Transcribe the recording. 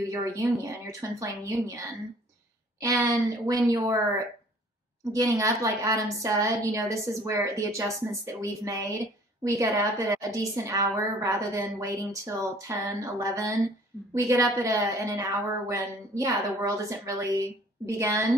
Your union, your twin flame union. And when you're getting up, like Adam said, you know, this is where the adjustments that we've made, we get up at a decent hour rather than waiting till 10, 11. We get up at an hour when, yeah, the world isn't really begun.